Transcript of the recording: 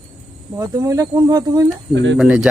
ভদ্রমহিলা? কোন ভদ্রমহিলা? মানে।